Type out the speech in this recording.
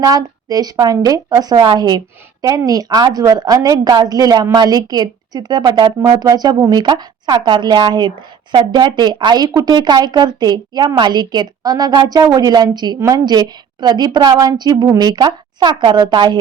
निनाद देशपांडे असं आहे. त्यांनी आजवर अनेक गाजलेल्या मालिकेत, चित्रपटात महत्त्वाच्या भूमिका साकारल्या आहेत. सध्या ते आई कुठे काय करते या मालिकेत अनघाच्या वडिलांची म्हणजे प्रदीपरावांची भूमिका साकारत आहेत.